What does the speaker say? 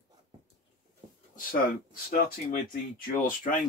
So, starting with the Jaws train.